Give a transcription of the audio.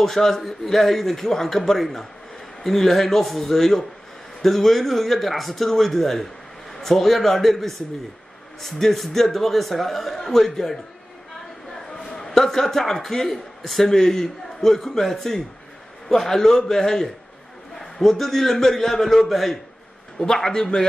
Hawshaas Ilaahay iidankii waxaan ka baryaynaa in Ilaahay noo fududeeyo. Dadweynuhu iyo ganacsatadu way dadaaleen, fooqyo dhaadheer bay sameeyeen, sideed sideed dabaq iyo sagaa way gaadhi. Dadkaa tacabkii sameeyey way ku mahadsan yihin. Waxaa loo baahan yahay waddadii la mari lahaa baa loo baahan yahay ubacdii.